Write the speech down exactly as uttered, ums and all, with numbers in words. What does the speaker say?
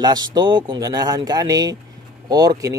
Last two kung ganahan ka ani or kini.